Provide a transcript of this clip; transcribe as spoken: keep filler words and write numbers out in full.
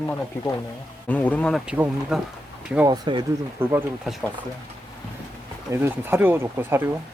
오랜만에 비가 오네요. 오늘 오랜만에 비가 옵니다. 비가 와서 애들 좀 돌봐주러 다시 왔어요. 애들 좀 사료 줬고 사료.